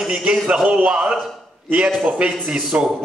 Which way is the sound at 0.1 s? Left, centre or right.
Centre.